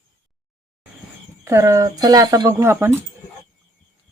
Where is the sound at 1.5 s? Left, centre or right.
Right.